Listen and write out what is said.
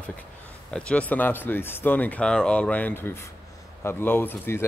Just an absolutely stunning car all round. We've had loads of these.